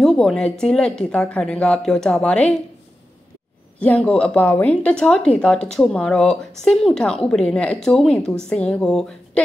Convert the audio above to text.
မြို့ပေါ်နဲ့ကျေးလက်ဒေသခံတွေကပြောကြပါတယ်။ရန်ကုန်အပါအဝင်တခြားဒေသတချို့မှာတော့စစ်မှုထမ်းဥပဒေနဲ့အကျုံးဝင်သူစာရင်းကိုတ